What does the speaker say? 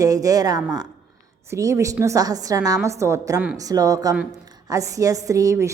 జయ జయ రామ. శ్రీ విష్ణు సహస్రనామ స్తోత్రం. శ్లోకం. అస్య శ్రీ.